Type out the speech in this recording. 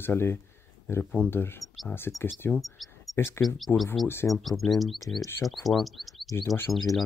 Allez répondre à cette question. Est-ce que pour vous c'est un problème que chaque fois je dois changer la